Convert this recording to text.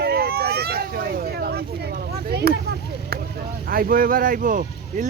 আইবো এবার আইবো।